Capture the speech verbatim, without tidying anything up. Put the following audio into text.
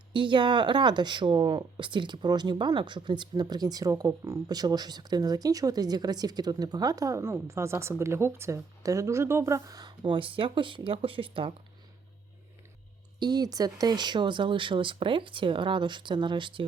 І я рада, що стільки порожніх банок, що, в принципі, наприкінці року почало щось активно закінчуватись. Декоративки тут небагато, ну, два засоби для губ — це теж дуже добре. Ось, якось, якось ось так. І це те, що залишилось в проєкті. Рада, що це нарешті.